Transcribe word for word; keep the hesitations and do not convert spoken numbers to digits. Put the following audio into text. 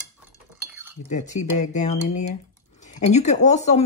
Get that tea bag down in there. And you can also